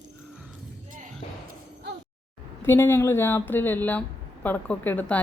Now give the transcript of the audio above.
പിന്നെ ഞങ്ങൾ രാത്രിയിലെല്ലാം പടക്കമൊക്കെ എടുത്ത്.